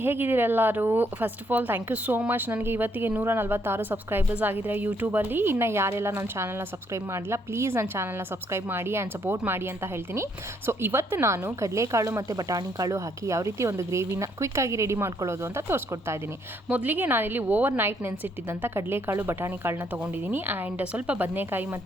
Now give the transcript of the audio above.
ಹೇಗಿದ್ದೀರೆಲ್ಲರೂ? First of all, thank you so much. ನನಗೆ ಇವತ್ತಿಗೆ 146 subscribers ಆಗಿದ್ರೆ ಯೂಟ್ಯೂಬಲ್ಲಿ. ಇನ್ನು ಯಾರೆಲ್ಲ ನನ್ನ ಚಾನಲ್ನ ಸಬ್ಸ್ಕ್ರೈಬ್ ಮಾಡಿಲ್ಲ, ಪ್ಲೀಸ್ ನನ್ನ ಚಾನಲ್ನ ಸಬ್ಸ್ಕ್ರೈಬ್ ಮಾಡಿ ಆ್ಯಂಡ್ ಸಪೋರ್ಟ್ ಮಾಡಿ ಅಂತ ಹೇಳ್ತೀನಿ. ಸೊ ಇವತ್ತು ನಾನು ಕಡಲೆಕಾಳು ಮತ್ತು ಬಟಾಣಿ ಕಾಳು ಹಾಕಿ ಯಾವ ರೀತಿ ಒಂದು ಗ್ರೇವಿನ ಕ್ವಿಕ್ಕಾಗಿ ರೆಡಿ ಮಾಡ್ಕೊಳ್ಳೋದು ಅಂತ ತೋರಿಸ್ಕೊಡ್ತಾ ಇದ್ದೀನಿ. ಮೊದಲಿಗೆ ನಾನಿಲ್ಲಿ ಓವರ್ ನೈಟ್ ನೆನೆಸಿಟ್ಟಿದ್ದಂಥ ಕಡಲೆಕಾಳು, ಬಟಾಣಿ ಕಾಳನ್ನ ತೊಗೊಂಡಿದ್ದೀನಿ. ಆ್ಯಂಡ್ ಸ್ವಲ್ಪ ಬದನೆಕಾಯಿ ಮತ್ತು